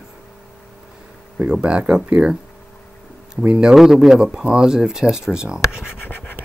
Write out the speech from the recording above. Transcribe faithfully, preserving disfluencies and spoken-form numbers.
We go back up here. We know that we have a positive test result.